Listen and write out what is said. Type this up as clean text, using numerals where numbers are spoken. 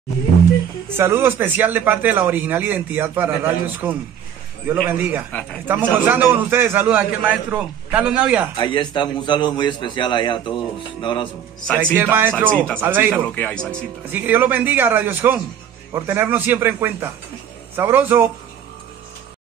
Saludo especial de parte de la original identidad para Radio Escom. Dios los bendiga. Estamos gozando con ustedes. Saludos aquí el maestro Carlos Navia. Ahí estamos. Un saludo muy especial allá a todos. Un abrazo. Salsita, aquí el maestro salsita, salsita, Albeiro. Lo que hay, salsita. Así que Dios los bendiga, Radio Escom, por tenernos siempre en cuenta. Sabroso.